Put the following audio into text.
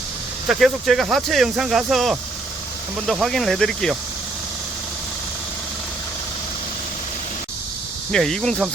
자, 계속 제가 하체 영상 가서 한 번 더 확인을 해 드릴게요. 네, 2033.